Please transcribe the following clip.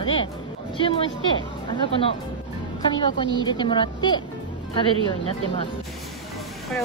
で、注文してあそこの紙箱に入れてもらって食べるようになってます。これ。